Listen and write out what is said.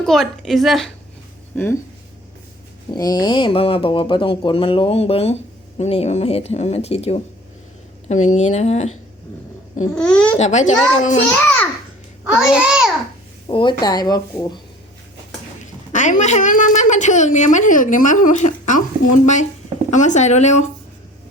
กดอีซะ หืม นี่มามาบอกว่าบ่ต้องกดมันลงเบิ้งนี่มามาเฮ็ดมามาทีอยู่ ทำอย่างนี้นะคะ จับไว้จับไว้กับมามา Oh yeah. โอ้ยตายบ่กู ไอ้มาให้มันถึกเนี่ยมาถึกเนี่ยมาเอาหมุนไป เอามาใส่เร็วๆ